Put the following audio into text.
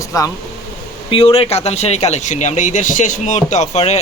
আসলাম পিওরের কাতান শাড়ি কালেকশন নিয়ে। আমরা ঈদের শেষ মুহূর্তে অফারে।